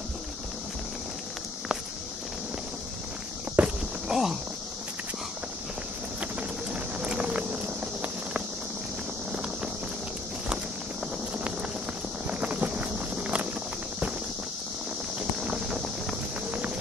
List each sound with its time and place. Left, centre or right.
3.6 s walk: right
4.1 s speech: centre
6.7 s a sound: centre
12.3 s clip-clop: right
15.1 s clip-clop: centre